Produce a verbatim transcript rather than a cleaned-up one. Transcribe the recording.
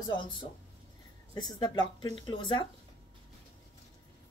Also. This is the block print close up.